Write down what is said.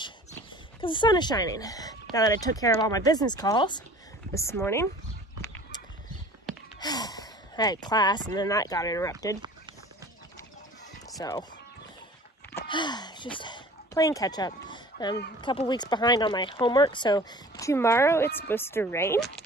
Because the sun is shining. Now that I took care of all my business calls this morning. I had class and then that got interrupted. So, just playing catch up. I'm a couple weeks behind on my homework, so tomorrow it's supposed to rain.